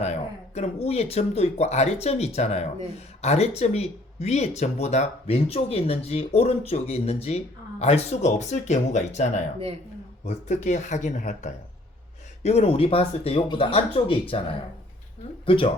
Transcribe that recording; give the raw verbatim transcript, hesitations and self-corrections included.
네. 그럼 위에 점도 있고 아래점이 있잖아요. 네. 아래점이 위에 점보다 왼쪽에 있는지 오른쪽에 있는지 아. 알 수가 없을 경우가 있잖아요. 네. 어떻게 확인을 할까요? 이거는 우리 봤을 때 요거보다 안쪽에 있잖아요. 네. 그죠?